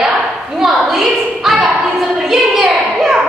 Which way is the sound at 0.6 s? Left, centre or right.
Centre.